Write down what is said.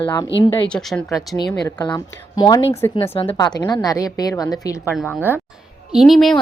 இன்டைஜெஷன் பிரச்சனையும் இருக்கலாம். Morning sickness வந்து பார்த்திங்கன்னா நிறைய பேர் வந்து ஃபீல் பண்ணுவாங்க. இனிமே.